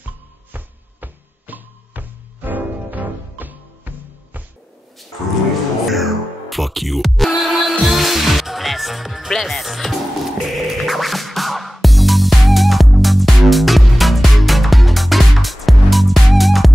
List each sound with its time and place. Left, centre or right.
0.5 s music: right
5.9 s music: centre